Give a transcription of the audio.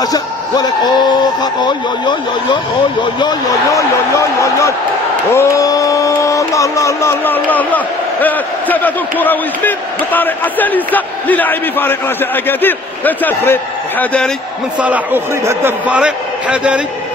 ولكن اوه خطأ، اوه الله الله الله الله الله الله، تبادل كروي جميل بطريقة سلسه للاعبي فريق رجاء اكادير. اخرين حذاري من صلاح اخرين هداف الفريق، حذاري.